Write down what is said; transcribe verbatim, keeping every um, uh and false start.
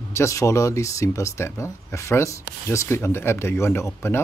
Just follow this simple step. Huh? At first, just click on the app that you want to open up.